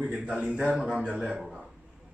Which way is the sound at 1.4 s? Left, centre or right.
Centre.